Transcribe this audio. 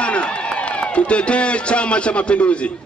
Tutetee Chama cha Mapinduzi.